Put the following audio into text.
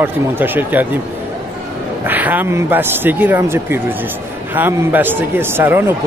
منتشر کردیم. همبستگی رمز پیروزی است. همبستگی سران.